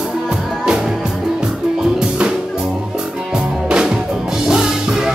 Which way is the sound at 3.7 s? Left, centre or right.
Centre.